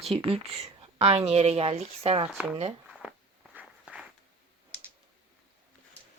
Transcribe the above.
2, 3. Aynı yere geldik. Sen at şimdi.